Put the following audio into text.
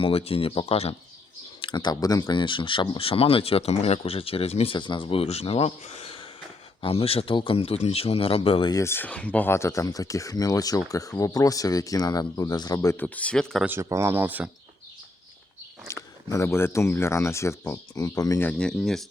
Молотінні покаже. Так, будемо, звісно, шаманити його, тому як уже через місяць у нас будуть жнива. А ми ще толком тут нічого не робили. Є багато там таких мілочовких вопросів, які треба буде зробити. Тут світ, короче, поламався. Надо буде тумблера на світ поміняти. Не.